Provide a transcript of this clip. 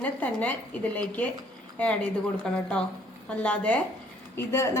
തന്നെ ഇതിലേക്ക് ആഡ് ചെയ്ത് കൊടുക്കണം കേട്ടോ. അല്ലാതെ ഇത്.